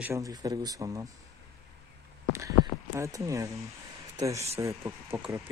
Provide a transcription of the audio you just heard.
Fergusona. Ale to nie wiem. Też sobie pokropię.